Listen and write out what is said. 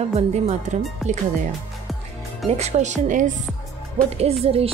Vande Mataram लिखा गया। Next question is, what is the